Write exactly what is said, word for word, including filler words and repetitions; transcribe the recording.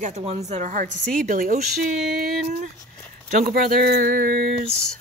Got the ones that are hard to see. Billy Ocean, Jungle Brothers.